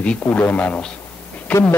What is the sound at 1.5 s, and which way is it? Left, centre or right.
Speech, left.